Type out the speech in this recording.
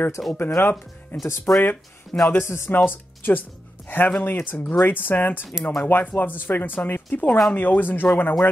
To open it up and to spray it. Now this smells just heavenly. It's a great scent. You know, my wife loves this fragrance on me. People around me always enjoy when I wear